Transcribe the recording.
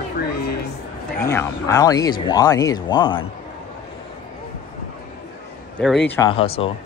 Free. Damn, all I need is one. They're really trying to hustle.